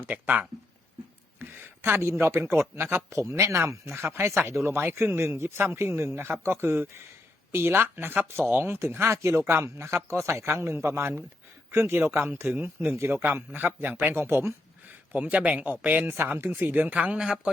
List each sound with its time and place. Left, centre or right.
0.1 s speech: right
15.1 s speech: centre